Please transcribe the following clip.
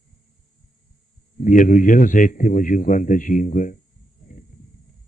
Via Ruggero Settimo 55.